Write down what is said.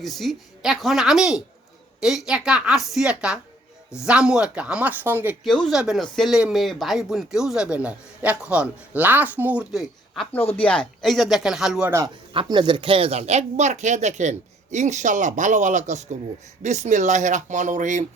গেছি। এখন আমি এই একা আসছি, একা জামু একা, আমার সঙ্গে কেউ যাবে না, ছেলে মেয়ে ভাই বোন কেউ যাবে না। এখন লাস্ট মুহূর্তে আপনাকে দিয়া এই যে দেখেন হালুয়াটা, আপনাদের খেয়ে যান, একবার খেয়ে দেখেন, ইনশাল্লাহ ভালো ভালো কাজ করবো। বিসমিল্লাহ রহমান রহিম।